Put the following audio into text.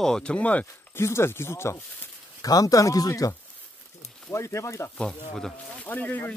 정말 기술자였어, 기술자. 감 따는 기술자. 와, 이거 대박이다. 봐, 보자. 아니, 이거.